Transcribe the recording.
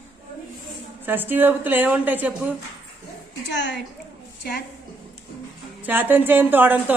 షష్ఠి విభక్తులు ఏముంటాయి చెప్పు? చేతం చేయని తోడంతో.